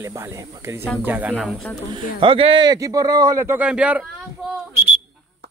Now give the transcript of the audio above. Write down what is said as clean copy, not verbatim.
Les vale, porque dicen ya ganamos. Ok, equipo rojo le toca enviar.